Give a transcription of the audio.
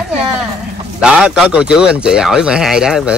Đó, có cô chú anh chị hỏi mà hai đó.